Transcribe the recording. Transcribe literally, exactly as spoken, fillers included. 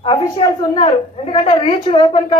Officials ఉన్నారు, ఎందుకంటే reach open.